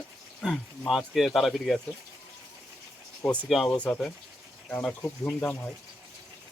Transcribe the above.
মা আজকে তারাপীঠ গেছে কৌশিকী অমাবস্যাতে, কেননা খুব ধুমধাম হয়।